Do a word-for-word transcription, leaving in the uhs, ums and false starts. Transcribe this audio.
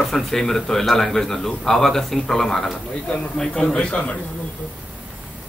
Percent same ಇರುತ್ತೋ ಎಲ್ಲ ಲ್ಯಾಂಗ್ವೇಜ್ನಲ್ಲೂ, ಆವಾಗ ಸಿಂಕ್ ಪ್ರಾಬ್ಲಮ್ ಆಗಲ್ಲ. ಮೈಕ್ ಆನ್ ಮಾಡಿ.